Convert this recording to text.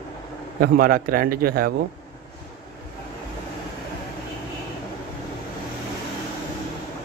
हमारा करंट जो है वो।